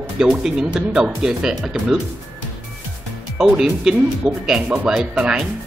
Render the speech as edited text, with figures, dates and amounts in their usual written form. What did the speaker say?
Phục vụ cho những tín đồ chơi xe ở trong nước. Ưu điểm chính của cái càng bảo vệ tay lái.